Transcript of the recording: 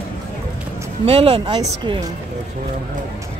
Melon ice cream. That's where I'm heading.